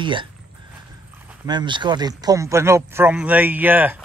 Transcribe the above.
Here. Mem's got it pumping up from the